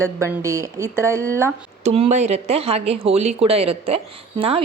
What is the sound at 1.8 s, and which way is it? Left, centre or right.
Speech, right.